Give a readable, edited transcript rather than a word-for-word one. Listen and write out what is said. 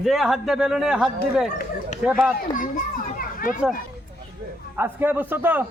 যে হাত দিয়ে বেলুনে হাত দিবে সে বাদ, বুঝছো? আজকে বুঝছো তো?